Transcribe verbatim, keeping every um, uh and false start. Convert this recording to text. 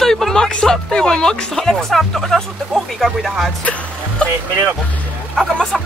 Ta juba maksab, ta juba maksab. Millega saab to- tasuta kohvi ka, kui tahad. Meil ei ole kohvi siin. Aga ma saan.